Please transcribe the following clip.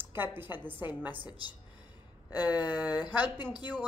Cappy had the same message. Helping you.